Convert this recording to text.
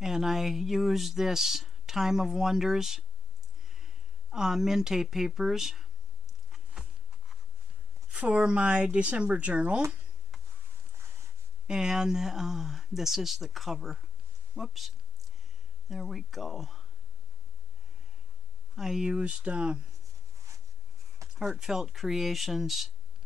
And I used this Time of Wonders Mintay papers for my December journal. And this is the cover. Whoops. There we go. I used Heartfelt Creations.